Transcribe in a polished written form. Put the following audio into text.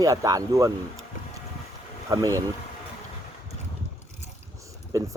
อาจารย์อยู่เขมร เป็น